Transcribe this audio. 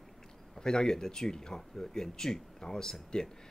非常远的距离哈，就远距，然后省电。